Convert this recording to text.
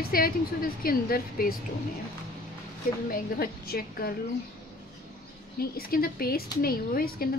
से I think so इसके अंदर पेस्ट होने हैं, फिर भी मैं एक दफ़ा चेक कर लूँ। नहीं, इसके अंदर पेस्ट नहीं हुए, इसके अंदर।